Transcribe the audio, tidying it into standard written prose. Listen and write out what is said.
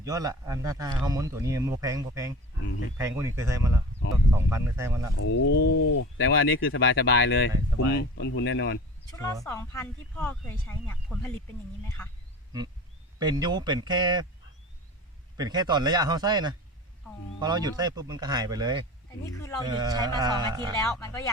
ยอดละอันถ้าฮอร์โมนตัวนี้มันบ่แพงบ่แพง อืม แพงกว่านี้เคยใช้มาละ อ๋อ 2,000เคยใช้มาละ โอ้แสดงว่าอันนี้คือสบายสบายๆเลย สบาย คุ้มต้นทุนแน่นอน ชุดละ2,000ที่พ่อเคยใช้เนี่ย ผลผลิตเป็นอย่างนี้ไหมคะ เป็นอยู่เป็นแค่ตอนระยะเฮาใช้นะ อ๋อ พอเราหยุดใช้ปุ๊บมันก็หายไปเลย แต่นี่คือเราหยุดใช้มา2 อาทิตย์แล้ว มันก็ยัง